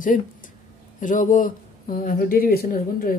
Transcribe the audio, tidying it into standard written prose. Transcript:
है। र अब हाम्रो डेरिभेसनहरू पनि रहेको।